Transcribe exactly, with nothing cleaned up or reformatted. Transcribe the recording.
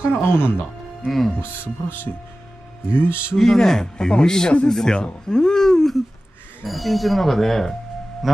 から青なんだ。うん。もう素晴らしい。優秀だね。いいね。高野いい部屋住んでますよ。うん。一日の中で。